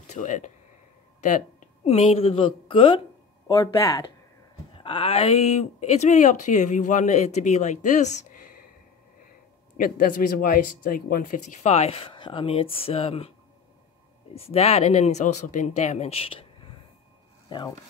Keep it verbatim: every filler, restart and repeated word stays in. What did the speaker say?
To it that made it look good or bad. I it's really up to you if you want it to be like this. That's the reason why it's like one fifty-five. I mean, it's um, it's that, and then it's also been damaged. Now,